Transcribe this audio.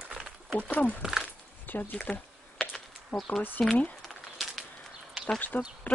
Утром, сейчас где-то около 7. Так что.